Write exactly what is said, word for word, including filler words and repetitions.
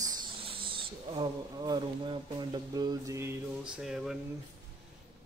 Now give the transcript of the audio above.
آ روم ہے اپنا double zero seven.